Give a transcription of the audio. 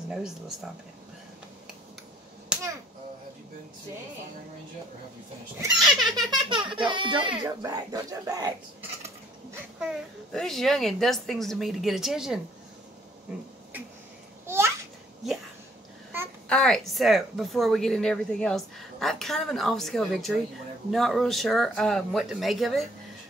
Nose is a little stop it. Have you been to the firing range yet, or have you finished? Don't jump back. Don't jump back. This youngin' does things to me to get attention. Yeah. Yeah. All right, so before we get into everything else, I have kind of an off-scale victory. Not real sure what to make of it.